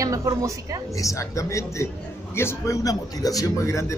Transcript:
Mejor música. Exactamente. Y eso fue una motivación muy grande.